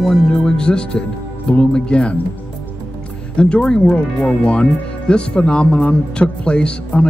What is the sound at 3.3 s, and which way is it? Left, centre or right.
Speech, left.